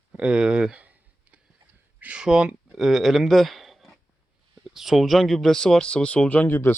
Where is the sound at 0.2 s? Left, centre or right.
Centre.